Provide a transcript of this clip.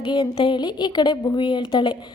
ಅಂತ ಹೇಳಿ ಈ ಕಡೆ ಭುವಿ ಹೇಳ್ತಾಳೆ.